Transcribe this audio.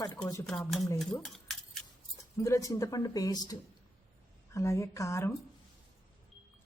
పట్టుకోవచ్చు, ప్రాబ్లం లేదు. ఇందులో చింతపండు పేస్ట్, అలాగే కారం.